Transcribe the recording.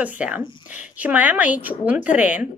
Șosea. Și mai am aici un tren.